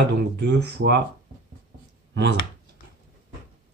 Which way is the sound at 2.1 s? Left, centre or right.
Right.